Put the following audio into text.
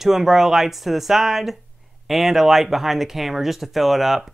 Two umbrella lights to the side, and a light behind the camera just to fill it up.